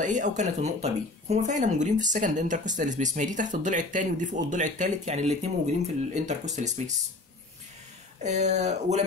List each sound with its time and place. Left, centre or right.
0.0 s speech: right
8.2 s speech: right